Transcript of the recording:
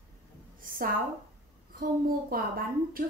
6. Không mua quà bánh trước.